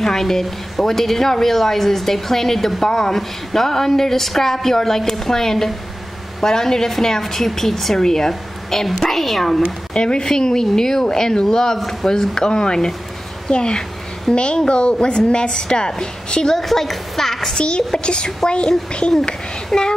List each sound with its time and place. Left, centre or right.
0.0 s a woman's voice: centre
9.9 s a woman's voice: left
16.5 s a woman's voice: centre
17.6 s a woman's voice: left